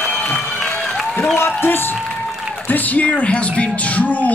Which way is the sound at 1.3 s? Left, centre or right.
Left.